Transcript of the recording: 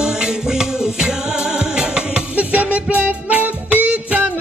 I will fly. Me say me plant my feet on.